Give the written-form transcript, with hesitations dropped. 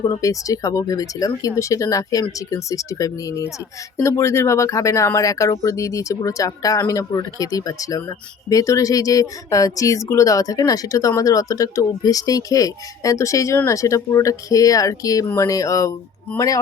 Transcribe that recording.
কোনো পেস্ট্রি খাবো ভেবেছিলাম, কিন্তু সেটা না খেয়ে আমি চিকেন 65 নিয়ে নিয়েছি। কিন্তু পরিধির বাবা খাবে না, আমার একার ওপরে দিয়ে দিয়েছে পুরো চাপটা। আমি না পুরোটা খেতেই পারছিলাম না। ভেতরে সেই যে চিজগুলো দেওয়া থাকে না, সেটা তো আমাদের অতটা একটু অভ্যেস নেই খেয়ে, তো সেই জন্য না সেটা পুরোটা খেয়ে আর কি মানে মানে।